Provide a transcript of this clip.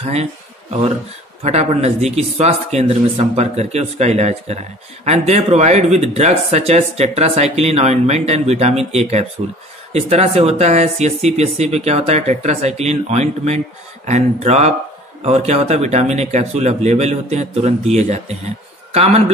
दिखाएं और फटाफट नजदीकी स्वास्थ्य केंद्र में संपर्क करके उसका इलाज कराएं। And they provide with drugs such as tetracycline ointment and vitamin A capsule. इस तरह से होता है। CSC PSC पे क्या होता है, tetracycline ointment and drop और क्या होता है, vitamin A capsule available होते हैं, तुरंत दिए जाते हैं। कॉमन।